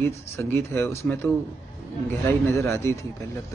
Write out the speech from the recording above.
संगीत है उसमें तो गहराई नज़र आती थी, पहले लगता।